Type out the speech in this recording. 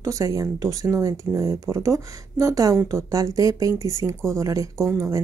Serían $12.99 por 2, nos da un total de $25.99.